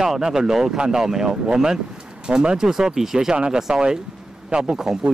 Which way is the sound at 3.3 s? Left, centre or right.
Right.